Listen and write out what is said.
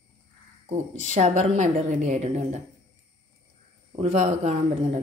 ഷവർമ്മ ഇവിടെ റെഡി ആയിട്ടുണ്ട്. കണ്ടോ, ഉൾഭാഗം കാണാൻ പറ്റുന്നുണ്ടല്ലോ.